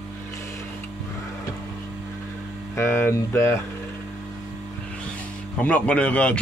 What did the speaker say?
And I'm not going to go